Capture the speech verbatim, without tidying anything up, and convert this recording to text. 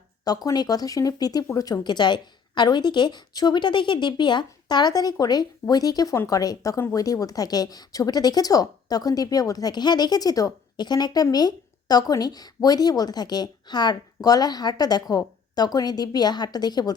তখন এই কথা শুনে প্রীতি পুরো চমকে যায়। আর ওইদিকে ছবিটা দেখে দিব্যা তাড়াতাড়ি করে বৈদেহীকে ফোন করে। তখন বৈদেহী বলতে থাকে, ছবিটা দেখেছো? তখন দিব্যা বলতে থাকে, হ্যাঁ দেখেছি তো, এখানে একটা মেয়ে। তখনই বৈদেহী বলতে থাকে, হার, গলার হারটা দেখো। তখনই দিব্যা হারটা দেখে বলতে